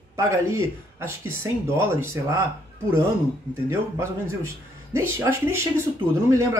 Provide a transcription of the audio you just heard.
Paga ali, acho que 100 dólares, sei lá, por ano, entendeu? Mais ou menos, acho que nem chega isso tudo, eu não me lembro.